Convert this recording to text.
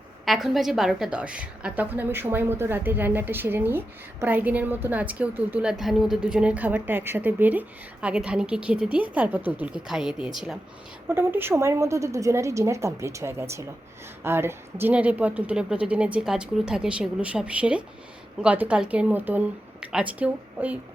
এখন বাজে 12টা 10, আর তখন আমি সময় মতো রাতের রান্নাটা সেরে নিয়ে প্রায় দিনের মতন আজকেও তুলতুল আর ধানি ওদের দুজনের খাবারটা একসাথে বেড়ে আগে ধানিকে খেতে দিয়ে তারপর তুলতুলকে খাইয়ে দিয়েছিলাম। মোটামুটি সময়ের মধ্যে ওদের দুজনেরই ডিনার কমপ্লিট হয়ে গেছিলো। আর ডিনারের পর তুলতুলের প্রতিদিনের যে কাজগুলো থাকে সেগুলো সব সেরে গতকালকের মতন আজকেও ওই